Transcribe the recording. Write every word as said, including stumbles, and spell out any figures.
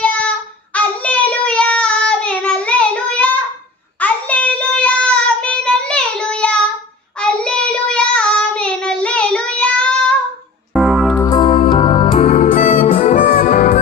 Alleluia, amen, alleluia. Alleluia, amen, alleluia. Alleluia, amen, alleluia.